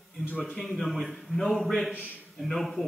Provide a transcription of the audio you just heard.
Into a kingdom with no rich and no poor.